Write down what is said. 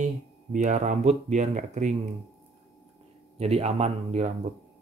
Biar rambut biar nggak kering, jadi aman di rambut.